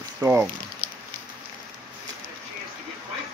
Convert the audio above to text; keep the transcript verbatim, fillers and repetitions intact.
Storm.